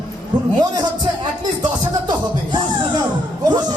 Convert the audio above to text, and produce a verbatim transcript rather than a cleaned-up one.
মনে হচ্ছে অ্যাটলিস্ট দশ হাজার তো হবে। দশ হাজার। কোনো।